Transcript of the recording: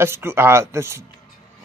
This.